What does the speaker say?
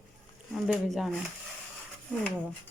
আমার বেবি জানে। ও বাবা।